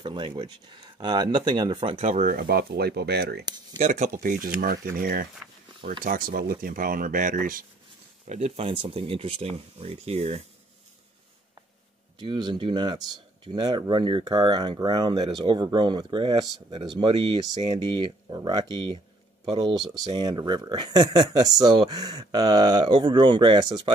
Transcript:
Different language. Nothing on the front cover about the LiPo battery. Got a couple pages marked in here where it talks about lithium polymer batteries. But I did find something interesting right here. Do's and do nots. Do not run your car on ground that is overgrown with grass, that is muddy, sandy, or rocky, puddles, sand, river. So, overgrown grass, that's probably